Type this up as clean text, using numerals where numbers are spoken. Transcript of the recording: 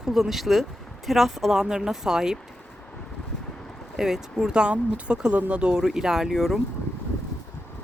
Kullanışlı teras alanlarına sahip. Evet, buradan mutfak alanına doğru ilerliyorum.